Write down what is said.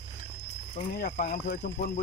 ตรงนี้จากฝั่งอำเภอชุมพลบุ